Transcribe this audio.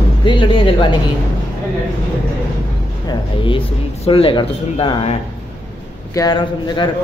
तेरी लड़ियाँ जलवाने की। भाई सुन ले कर तो सुनता ना है, कह रहा हूँ समझ कर।